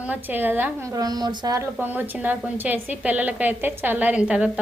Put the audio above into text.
పొంగొచ్చాయి కదా, ఇంక 2-3 సార్లు పొంగొచ్చిన దాకా ఉంచేసి పిల్లలకైతే చల్లారిన తర్వాత.